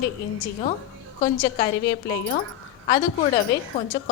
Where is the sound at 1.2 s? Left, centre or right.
Left.